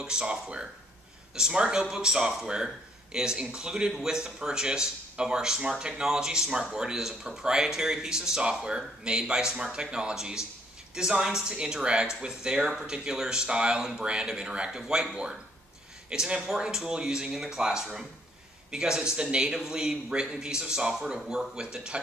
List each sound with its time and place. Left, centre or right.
0.0 s a man's voice: right
14.2 s a man's voice: centre
16.1 s a man's voice: centre